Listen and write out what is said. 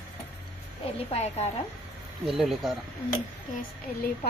ఎల్లిపాయ కారం. వెల్లుల్లి కారం. ఎల్లిపాయ.